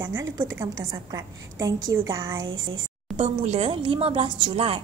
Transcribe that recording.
Jangan lupa tekan butang subscribe. Thank you guys. Bermula 15 Julai.